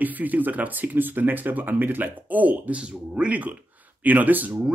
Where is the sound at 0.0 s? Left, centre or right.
Right.